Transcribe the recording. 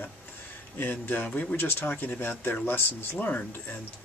And we were just talking about their lessons learned and